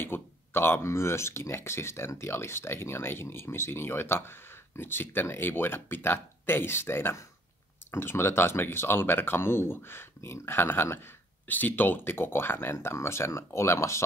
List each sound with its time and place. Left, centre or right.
0.0 s speech: left